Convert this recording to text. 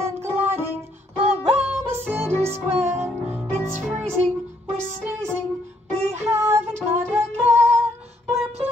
And gliding around the city square. It's freezing, we're sneezing, we haven't got a care. We're